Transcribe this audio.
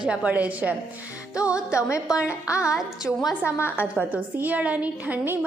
પડે છે. તો તમે પણ આ ચોમાસામાં અથવા તો શિયાળાની ઠંડીમાં.